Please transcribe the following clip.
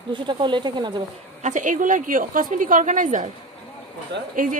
200 টাকা হলে এটা কেনা যাবে। আচ্ছা, এগুলো কি কসমেটিক অর্গানাইজার? এই যে।